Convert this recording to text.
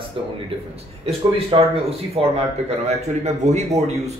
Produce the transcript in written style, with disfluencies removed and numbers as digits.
The only difference. इसको भी start में उसी फॉर्मेट पे कर रहा हूँ। एक्चुअली मैं वही बोर्ड यूज।